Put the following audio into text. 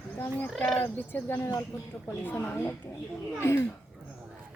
তো আমি একটা বিচ্ছেদ গানের অল্প একটু কলি শোনাই।